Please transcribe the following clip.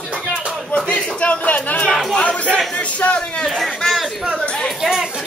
Well, thanks for telling me that now. I was sitting there shouting at you, mash, mother.